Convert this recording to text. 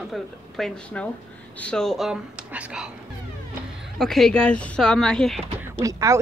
Play in the snow. So let's go. Okay guys, so I'm out here. We out.